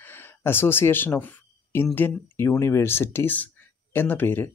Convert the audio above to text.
Association of Indian universities എന്ന പേര്.